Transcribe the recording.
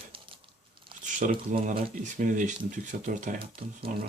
Tuşları kullanarak ismini değiştirdim. TürkSat 4A yaptım. Sonra